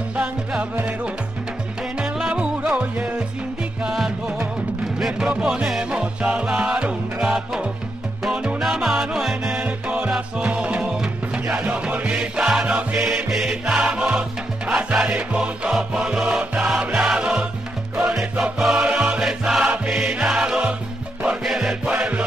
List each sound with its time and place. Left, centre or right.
0.1 s music: centre
9.5 s music: right
9.8 s music: centre
21.9 s music: centre